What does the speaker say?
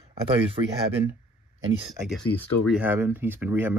I thought he was rehabbing, and I guess he's still rehabbing. He's been rehabbing.